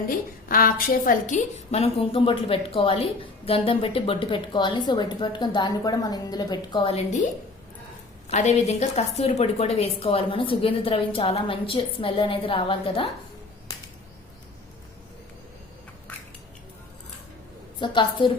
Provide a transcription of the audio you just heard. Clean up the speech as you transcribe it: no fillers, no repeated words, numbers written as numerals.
ఆ అక్షయఫలికి మనం కుంకుమ బొట్లు పెట్టుకోవాలి, గంధం పెట్టి బొట్టు పెట్టుకోవాలి. సో బొట్టు పెట్టుకుని దాన్ని కూడా మనం ఇందులో పెట్టుకోవాలండి. అదేవిధంగా కస్తూరి పొడి కూడా వేసుకోవాలి మనం. సుగంధ ద్రవ్యం చాలా మంచి స్మెల్ అనేది రావాలి కదా. సో కస్తూరి